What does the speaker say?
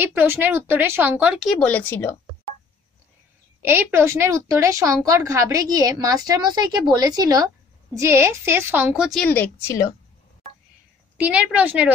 এই প্রশ্নের উত্তরে শঙ্কর কি বলেছিল? এই প্রশ্নের উত্তরে শঙ্কর ঘাবড়ে গিয়ে মাস্টারমশাইকে বলেছিল যে সে শঙ্খচিল দেখছিল। তিনের প্রশ্নে।